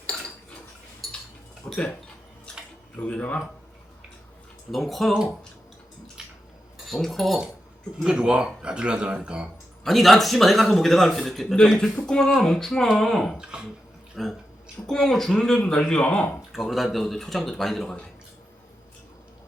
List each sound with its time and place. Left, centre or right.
1.0 s a sound: centre
1.7 s speech: centre
4.7 s a man's voice: centre
6.8 s a man's voice: centre
9.8 s a man's voice: centre
13.3 s speech: centre
14.2 s a man's voice: centre
16.5 s a man's voice: centre